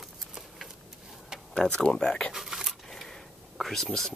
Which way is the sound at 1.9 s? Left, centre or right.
Centre.